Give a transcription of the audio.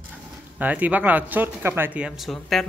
Đấy, thì bác nào chốt cái cặp này thì em xuống test.